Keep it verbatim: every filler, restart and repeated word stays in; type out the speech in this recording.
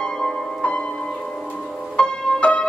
(no speech)